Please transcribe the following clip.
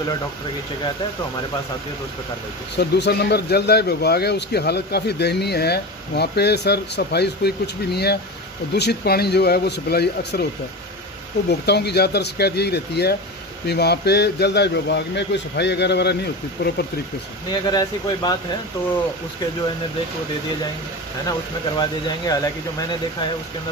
Doctor की शिकायत है तो हमारे पास आती है तो उस पर कार्रवाई की। सर दूसरा नंबर जलदाय विभाग है, उसकी हालत काफ़ी दयनीय है। वहाँ पे सर सफाई कोई कुछ भी नहीं है और दूषित पानी जो है वो सप्लाई अक्सर होता है। उपभोक्ताओं की ज़्यादातर शिकायत यही रहती है कि वहाँ पे जलदाय विभाग में कोई सफाई वगैरह वगैरह नहीं होती प्रॉपर तरीके से। नहीं, अगर ऐसी कोई बात है तो उसके जो है निर्देश वो दे दिए जाएंगे, है ना, उसमें करवा दिए जाएंगे। हालांकि जो मैंने देखा है उसके अंदर।